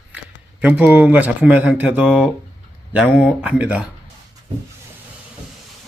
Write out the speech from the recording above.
병품과 작품의 상태도 양호합니다.